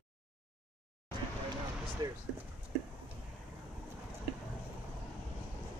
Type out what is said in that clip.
Right now, the stairs.